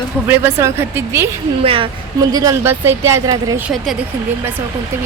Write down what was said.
Hubli bus ಒಳಗೆ ಹತ್ತಿದ್ವಿ. ಮುಂದಿನ ಒಂದು ಬಸ್ ಐತಿ, ಅದ್ರ ರಶ್ ಐತಿ, ಅದಕ್ಕೆ ಹಿಂದಿನ ಬಸ್ ಒಳಗೆ ಕುಂತೀವಿ.